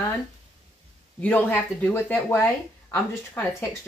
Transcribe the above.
You don't have to do it that way. I'm just kind of texture.